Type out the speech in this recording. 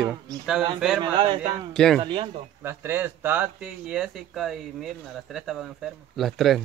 Estaba enferma también. Están saliendo. ¿Quién? Las tres, Tati, Jessica y Mirna, las tres estaban enfermas. Las tres.